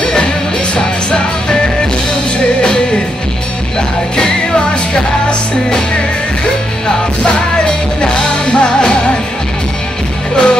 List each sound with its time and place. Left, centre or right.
0.0 s music: left
7.6 s music: left
10.3 s music: left